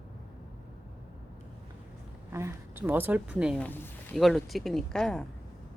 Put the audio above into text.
아, 좀 어설프네요. 이걸로 찍으니까.